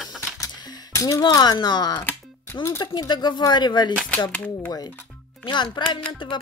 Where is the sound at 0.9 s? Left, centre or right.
Left.